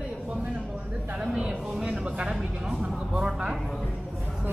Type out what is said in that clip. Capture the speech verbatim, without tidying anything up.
எப்போவுமே நம்ம வந்து தலைமை எப்போவுமே நம்ம கடைபிடிக்கணும். நமக்கு பரோட்டா. ஸோ.